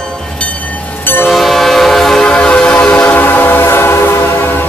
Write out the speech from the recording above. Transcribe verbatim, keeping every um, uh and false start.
(no speech)